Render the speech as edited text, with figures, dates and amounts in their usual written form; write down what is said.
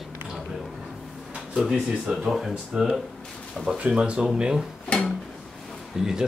So this is a dwarf hamster, about 3 months old male. You just